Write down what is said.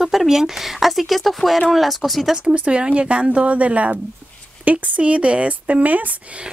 Súper bien. Así que estas fueron las cositas que me estuvieron llegando de la Ipsy de este mes.